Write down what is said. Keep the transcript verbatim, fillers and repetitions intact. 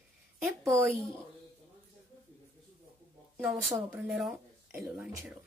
E poi non lo so, lo prenderò e lo lancerò.